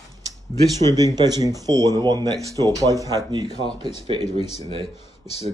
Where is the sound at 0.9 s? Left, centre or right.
Centre.